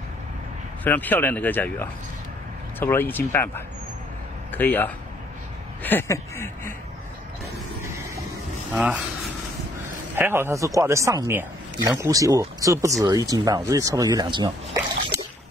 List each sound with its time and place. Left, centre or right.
0.8 s speech: centre
8.7 s speech: centre
10.1 s speech: centre